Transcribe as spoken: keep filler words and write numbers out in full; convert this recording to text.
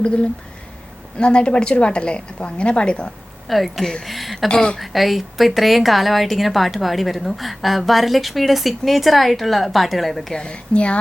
കൂടുതലും നന്നായിട്ട് പഠിച്ചൊരു പാട്ടല്ലേ, അപ്പോൾ അങ്ങനെ പാടിയതാണ്. ഓക്കെ, അപ്പോൾ ഇപ്പൊ ഇത്രയും കാലമായിട്ട് ഇങ്ങനെ പാട്ട് പാടി വരുന്നു. ആ, വരലക്ഷ്മിയുടെ സിഗ്നേച്ചർ ആയിട്ടുള്ള പാട്ടുകൾ ഏതൊക്കെയാണ്? ഞാൻ.